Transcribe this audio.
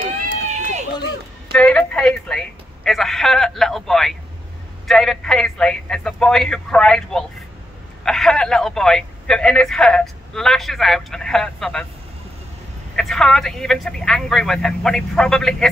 David Paisley is a hurt little boy. David Paisley is the boy who cried wolf. A hurt little boy who in his hurt lashes out and hurts others. It's hard even to be angry with him when he probably